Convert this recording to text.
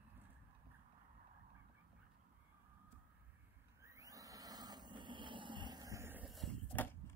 (no speech)